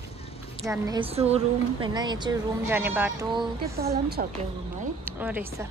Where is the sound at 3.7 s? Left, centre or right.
Right.